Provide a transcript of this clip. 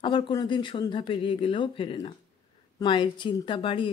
আবার কোনোদিন সন্ধ্যা পেরিয়ে গেলেও ফেরে না। মায়ের চিন্তা বাড়িয়ে।